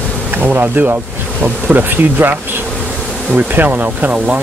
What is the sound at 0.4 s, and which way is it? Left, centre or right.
Speech, right.